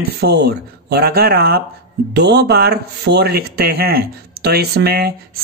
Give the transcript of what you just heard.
4। और अगर आप दो बार 4 लिखते हैं तो इसमें।